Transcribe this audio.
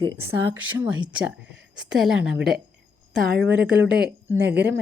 സാക്ഷ്യം വഹിച്ച സ്ഥലമാണ് അവിടെ. താഴ്വരകളുടെ നഗരം.